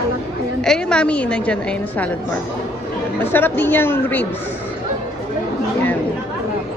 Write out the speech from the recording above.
Eh, mami, nandyan ay na salad bar. Masarap din yung ribs. Yan.